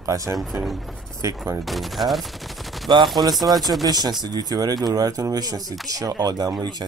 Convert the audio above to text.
قشنگ می‌تونید فکر کنید به این حرف. و خلاصه بچه، بشناسید یوتیوبرای دور رو، بشناسید چه آدمایی.